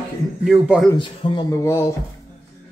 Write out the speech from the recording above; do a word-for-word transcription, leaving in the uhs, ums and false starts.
New boilers hung on the wall.